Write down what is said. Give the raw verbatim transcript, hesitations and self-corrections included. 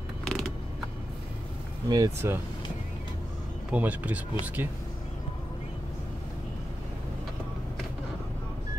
Имеется помощь при спуске.